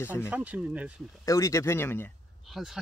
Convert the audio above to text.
한 30년 했습니다. 우리 대표님은요? 한